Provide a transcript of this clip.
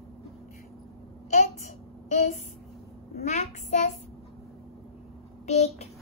It is Max's big.